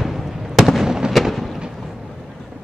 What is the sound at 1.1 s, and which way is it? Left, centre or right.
Thunder, centre.